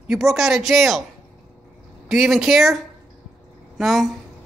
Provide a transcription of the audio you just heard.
You broke out of jail. Do you even care? No?